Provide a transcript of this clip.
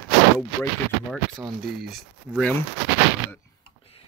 No breakage marks on the rim, but